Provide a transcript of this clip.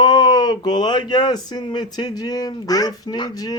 Kolay gelsin Meteciğim, Defneciğim.